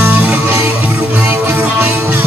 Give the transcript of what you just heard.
Give it away, give it away, give it away now.